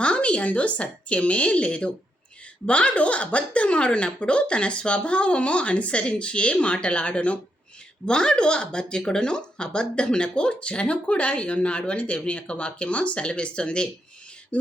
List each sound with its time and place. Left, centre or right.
0.0 s speech: left